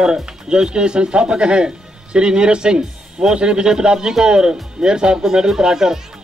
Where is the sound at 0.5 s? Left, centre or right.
Right.